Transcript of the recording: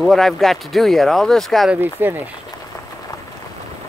What I've got to do yet. All this got to be finished.